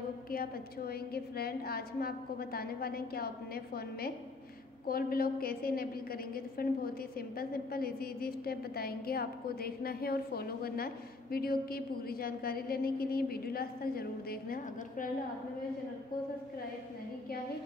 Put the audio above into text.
Hope कि आप अच्छे होंगे। फ्रेंड, आज हम आपको बताने वाले हैं कि आप अपने फ़ोन में कॉल ब्लॉक कैसे इनेबल करेंगे। तो फ्रेंड, बहुत ही simple simple easy easy step बताएंगे, आपको देखना है और फॉलो करना है। वीडियो की पूरी जानकारी लेने के लिए वीडियो लास्ट तक ज़रूर देखना है। अगर फ्रेंड आपने मेरे चैनल को सब्सक्राइब नहीं किया है।